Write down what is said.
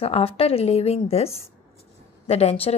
So after relieving this, the denture